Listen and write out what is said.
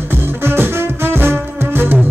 (no speech)